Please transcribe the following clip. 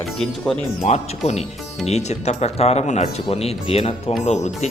తగ్గించుకొని మార్చుకొని నీ చిత్త ప్రకారము నడుచుకొని దీనత్వంలో వృద్ధి.